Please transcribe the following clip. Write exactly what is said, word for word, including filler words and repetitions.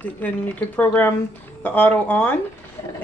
And you could program the auto on.